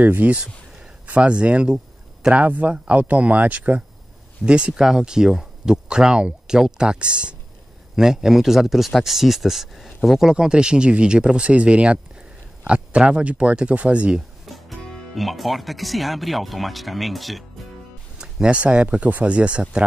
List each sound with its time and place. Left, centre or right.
0.0 s speech: right
14.4 s speech: centre
18.1 s speech: centre